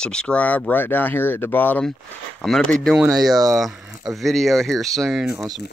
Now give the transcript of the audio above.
Subscribe right down here at the bottom. I'm going to be doing a video here soon on some